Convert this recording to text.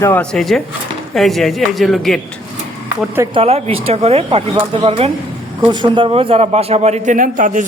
দেওয়া আছে। এই যে এই যে এই যে এই যে হলো গেট। প্রত্যেক তলায় 20টা করে পাখি পালতে পারবেন খুব সুন্দরভাবে। যারা বাসা বাড়িতে নেন তাদের।